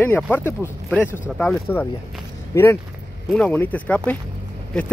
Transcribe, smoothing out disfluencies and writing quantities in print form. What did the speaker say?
Y aparte, pues precios tratables todavía. Miren, una bonita escape. Este